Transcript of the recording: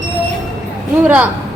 నువ్వు రా.